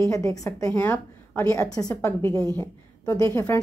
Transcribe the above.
है, देख सकते हैं आप, और ये अच्छे से पक भी गई है। तो देखिए फ्रेंड्स।